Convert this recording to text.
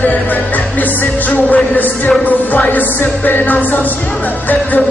Let me sit you in the steering while you're sipping on some syrup. Let the